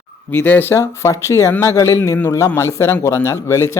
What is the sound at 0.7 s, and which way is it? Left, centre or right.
Speech, left.